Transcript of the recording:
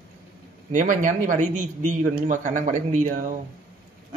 Nếu mà nhắn thì bà đi đi đi còn, nhưng mà khả năng bà đấy không đi đâu.